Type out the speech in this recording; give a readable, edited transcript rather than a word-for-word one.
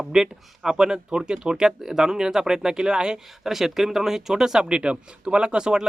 Update आपण थोडक्यात जाणून घेण्याचा प्रयत्न केलेला आहे. तर शेतकरी मित्रांनो, हे छोटंसं अपडेट तुम्हाला कसं वाटलं?